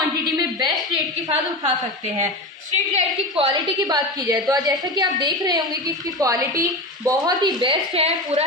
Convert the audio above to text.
Quantity में best rate के साथ उठा सकते हैं। स्ट्रीट लाइट की क्वालिटी की बात की जाए तो आज जैसा कि आप देख रहे होंगे कि इसकी क्वालिटी बहुत ही बेस्ट है। पूरा।